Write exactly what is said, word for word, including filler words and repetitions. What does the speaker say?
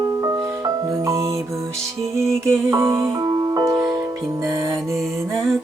눈이 부시게 빛나는.